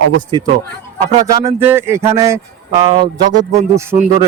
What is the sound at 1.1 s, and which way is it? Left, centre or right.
Speech, centre.